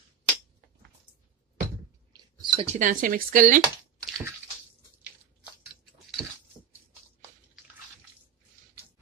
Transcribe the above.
इसको अच्छी तरह से मिक्स कर लें।